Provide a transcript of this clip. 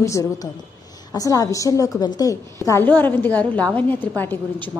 జరుగుతోంది. అసలు ఆ విషయంలోకి వెళ్తే ఇక అల్లు అరవింద్ గారు లావణ్య త్రిపాఠి గురించి.